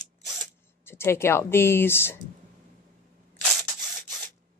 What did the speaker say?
to take out these.